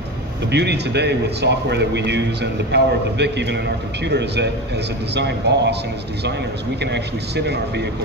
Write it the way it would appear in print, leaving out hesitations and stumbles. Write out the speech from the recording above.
The beauty today with software that we use and the power of the VIC even in our computer is that as a design boss and as designers, we can actually sit in our vehicle.